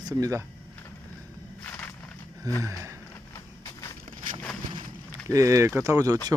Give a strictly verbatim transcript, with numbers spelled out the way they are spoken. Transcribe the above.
습니다. 깨끗하고 좋죠.